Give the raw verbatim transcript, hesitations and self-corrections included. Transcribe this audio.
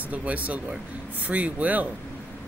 To the voice of the Lord. Free will.